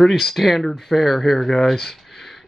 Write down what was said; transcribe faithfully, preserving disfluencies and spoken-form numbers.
Pretty standard fare here, guys.